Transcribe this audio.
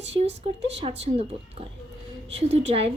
Use করতে স্বাচ্ছন্দ্য বোধ করে। শুধু ড্রাইভ।